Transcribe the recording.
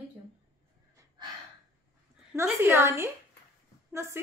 Ne diyorsun? Nasıl yani? Nasıl?